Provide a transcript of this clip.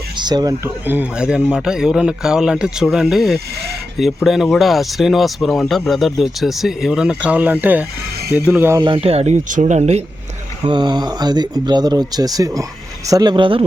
72. అదే అనమాట. ఎవరైనా కావాలంటే చూడండి. ఎప్పుడైనా కూడా శ్రీనివాసపురం అంట బ్రదర్ది వచ్చేసి. ఎవరైనా కావాలంటే, ఎద్దులు కావాలంటే అడిగి చూడండి. అది బ్రదర్ వచ్చేసి. సర్లే బ్రదర్.